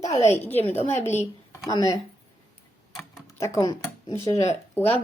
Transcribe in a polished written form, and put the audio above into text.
Dalej idziemy do mebli. Mamy taką, myślę, że ładną.